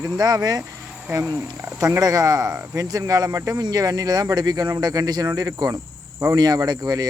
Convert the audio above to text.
இருந்தால் அவன் தங்கட பென்ஷன் காலம் மட்டும் இங்கே வன்னியில் தான் படிப்பிக்கணும்ன்ற கண்டிஷனோடு இருக்கணும். வவுனியா வடக்கு வலைய.